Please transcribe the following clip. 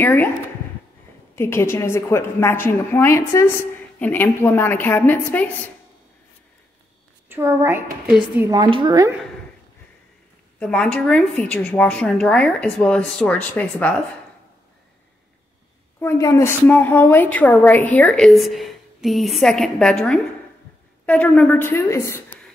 Area. The kitchen is equipped with matching appliances and ample amount of cabinet space. To our right is the laundry room. The laundry room features washer and dryer as well as storage space above. Going down this small hallway to our right here is the second bedroom. Bedroom number 2 is